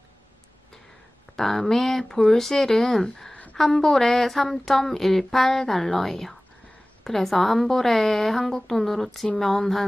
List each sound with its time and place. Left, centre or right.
1.3 s a woman's voice: centre